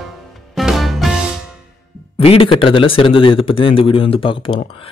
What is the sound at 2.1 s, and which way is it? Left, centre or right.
Speech, left.